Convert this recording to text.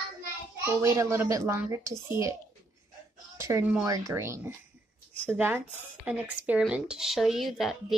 We'll wait a little bit longer to see it turn more green. So that's an experiment to show you that the